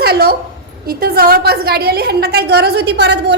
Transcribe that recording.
झालो, इथं जवळपास गाडी आली, ह्यांना काय गरज होती परत बोल.